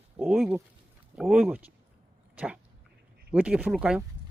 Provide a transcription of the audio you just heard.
어이구, 어이구. 자, 어떻게 풀을까요?